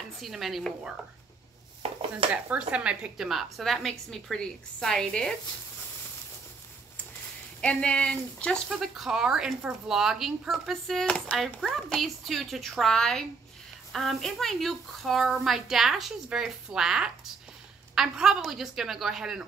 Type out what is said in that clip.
Haven't seen them anymore since that first time I picked them up. So that makes me pretty excited. And then just for the car and for vlogging purposes, I grabbed these two to try. In my new car, my dash is very flat. I'm probably just going to go ahead and